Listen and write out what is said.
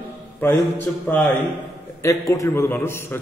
প্রায় 1 কোটির মতো মানুষ।